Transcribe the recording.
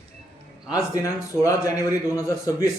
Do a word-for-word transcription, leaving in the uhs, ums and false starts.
आज दिनांक सोळा जानेवारी दोन हजार सव्वीस.